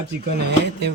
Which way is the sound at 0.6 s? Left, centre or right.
Right.